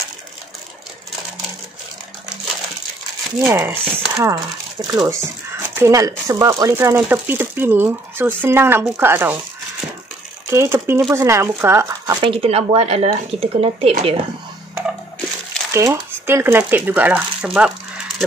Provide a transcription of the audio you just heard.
Yes. Ha, kita close. Okay, nak sebab oleh kerana tepi-tepi ni, so senang nak buka tau. Okay, tepi ni pun senang nak buka. Apa yang kita nak buat adalah kita kena tape dia. Okay, still kena tape jugalah. Sebab